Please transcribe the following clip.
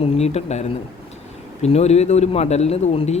മുങ്ങിയിട്ടുണ്ടായിരുന്നു. പിന്നെ ഒരുവിധം ഒരു മടലിന് തോണ്ടി.